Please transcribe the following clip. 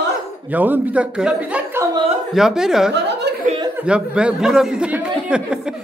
Ya oğlum bir dakika. Ya bir dakika ama. Ya Berat. Bana bakın. Ya Buğra bir dakika.